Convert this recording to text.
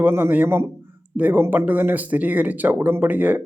വന്ന നിയമം ദൈവം പണ്ടുതന്നെ സ്ഥിരീകരിച്ച ഉടമ്പടിയെ.